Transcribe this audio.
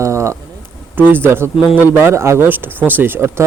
Tuesday, অর্থাৎ মঙ্গলবার August 25, অর্থাৎ।